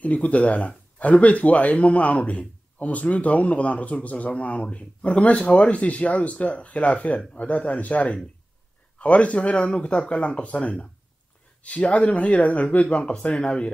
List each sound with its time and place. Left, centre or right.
0.0 s speech: left